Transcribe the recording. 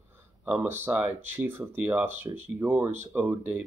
Amasai, chief of the officers, yours, O David.